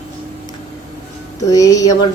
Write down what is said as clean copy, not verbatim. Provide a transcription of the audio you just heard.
তো এই আমার।